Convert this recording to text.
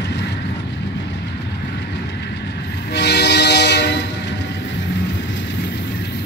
(no speech)